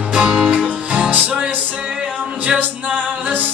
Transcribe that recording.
So you say I'm just not listening.